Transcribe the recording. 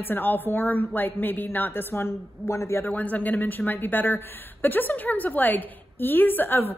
In Allform, like maybe not this one, one of the other ones I'm gonna mention might be better, but just in terms of like ease of